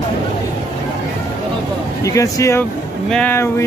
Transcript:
You can see a man with